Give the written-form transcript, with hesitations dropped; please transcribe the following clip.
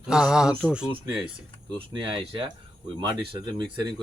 হ্যাঁ, তুষ। তুষ নিয়ে আইছি, তুষ নিয়ে আইসা ওই মাটির সাথে মিক্সারিং।